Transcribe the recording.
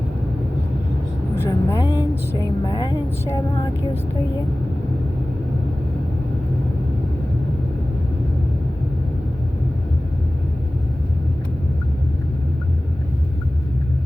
Вже менше і менше маків стає.